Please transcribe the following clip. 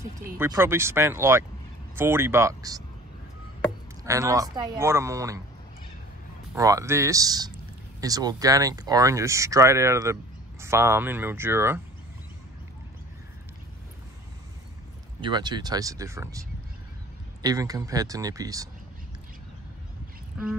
We probably spent like 40 bucks. And like, what a morning. Right, this is organic oranges straight out of the farm in Mildura. You actually taste the difference, even compared to Nippy's.